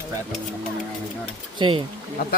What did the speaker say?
Respeto como comen los señores. Sí.